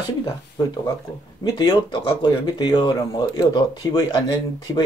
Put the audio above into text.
맞습니다. 그거 똑같고 밑에 요 똑같고요. 밑에 요는 뭐 요도 TV 안전 TV.